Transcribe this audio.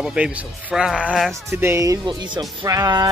My baby some fries today. We gonna eat some fries.